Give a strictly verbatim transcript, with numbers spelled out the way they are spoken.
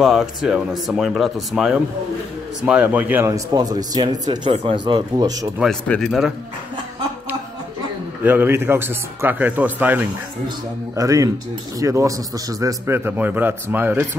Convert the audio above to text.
Akcija, evo nas sa mojim bratom Smajom. Smaja, moj generalni sponzor iz Sjenice, čovjek koji je zove gulaš od dvadeset pet dinara. Evo ga, vidite kako se, kakav je to styling. Rim, hiljadu osamsto šezdeset peta, moj brat Smajo. Reci.